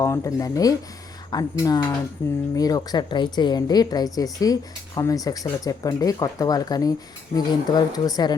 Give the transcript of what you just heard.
బాగుంటుందండి. మీరు ఒకసారి ట్రై చేయండి. ట్రై చేసి కామెంట్ సెక్షన్లో చెప్పండి. కొత్త వాళ్ళు కానీ మీకు ఇంతవరకు చూసారంటే.